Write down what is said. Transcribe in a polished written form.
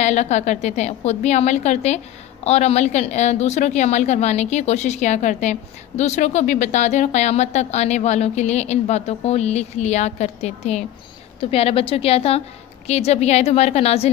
रखा करते थे, ख़ुद भी अमल करते और दूसरों की अमल करवाने की कोशिश किया करते, दूसरों को भी बताते और क़यामत तक आने वालों के लिए इन बातों को लिख लिया करते थे। तो प्यारे बच्चों, क्या था कि जब यह आयत मुबारक नाज़िल।